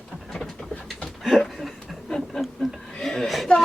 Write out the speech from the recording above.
ทำไม